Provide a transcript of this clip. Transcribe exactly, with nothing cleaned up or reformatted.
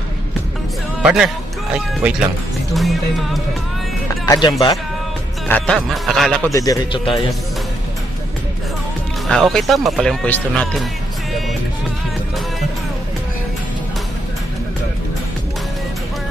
Partner, ay, wait lang. Dito muna tayo pupunta. Ah, dyan ba? Ah, tama. Akala ko dediretso tayo. Ah, okay, tama pala yung pwesto natin. W C C ba to?